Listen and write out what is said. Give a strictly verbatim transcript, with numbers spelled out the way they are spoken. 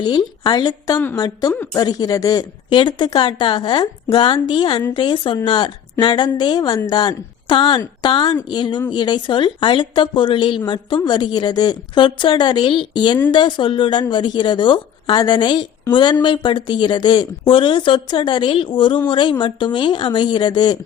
அழுத்தம் மட்டும் வருகிறது. எடுத்துக்காட்டாக, காந்தி அன்றே சொன்னார், நடந்தே வந்தான். தான் தான் என்னும் இடைச்சொல் அழுத்த பொருளில் மட்டும் வருகிறது. சொற்றொடரில் எந்த சொல்லுடன் வருகிறதோ அதனை முதன்மைப்படுத்துகிறது. ஒரு சொற்றொடரில் ஒரு முறை மட்டுமே அமைகிறது.